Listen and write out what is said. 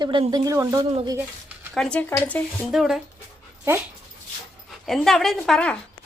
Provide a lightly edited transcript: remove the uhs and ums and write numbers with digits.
ഇവിടെ എന്തെങ്കിലും ഉണ്ടോന്ന് നോക്കിക്കേ. കാണിച്ചേ കാണിച്ചേ. എന്താ ഇവിടെ? എന്താ അവിടെ നിന്ന് പറ.